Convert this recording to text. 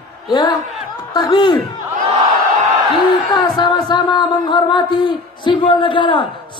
Ya, takbir. Kita sama-sama menghormati simbol negara.